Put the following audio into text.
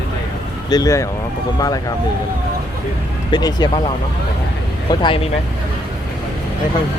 เรื่อยๆอ๋อขอบคุณมากเลยครับนี่เป็นเอเชียบ้านเราเนาะ คนไทยมีไหม ไม่ค่อย